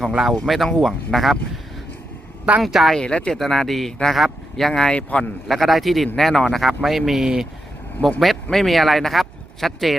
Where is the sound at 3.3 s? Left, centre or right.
Centre.